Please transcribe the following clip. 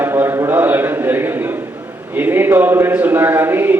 వరకు కూడా వెళ్ళడం జరిగింది. ఎన్ని టోర్నమెంట్స్ ఉన్నా కానీ.